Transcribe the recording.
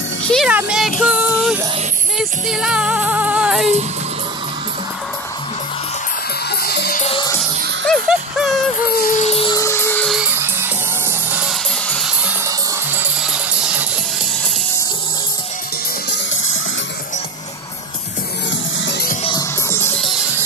きらめくミスティライ。